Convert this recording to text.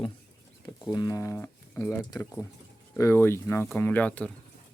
Таку на електрику. Ой, на акумулятор.